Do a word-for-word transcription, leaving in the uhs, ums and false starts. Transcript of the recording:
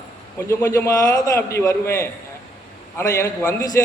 கொஞ்சம் கொஞ்சமாக தான் அப்படி வருவேன். ஆனால் எனக்கு வந்து சேர.